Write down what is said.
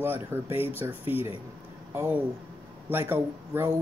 Blood her babes are feeding. Oh, like a rose.